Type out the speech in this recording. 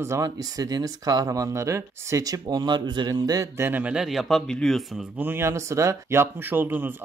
Zaman istediğiniz kahramanları seçip onlar üzerinde denemeler yapabiliyorsunuz. Bunun yanı sıra yapmış olduğunuz